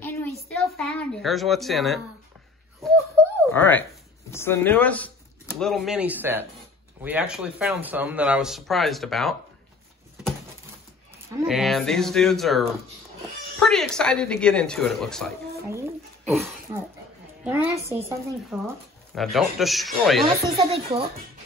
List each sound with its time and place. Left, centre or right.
0.0 s a sound: centre
3.5 s speech: centre
11.4 s a woman's voice: centre
20.5 s a woman's voice: centre